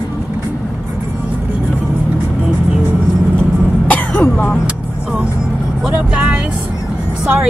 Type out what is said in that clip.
Thank you. Mom. Oh, what up, guys? Sorry.